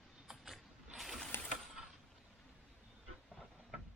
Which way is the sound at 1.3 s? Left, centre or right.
Left.